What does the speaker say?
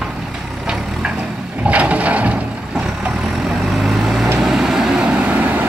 (no speech)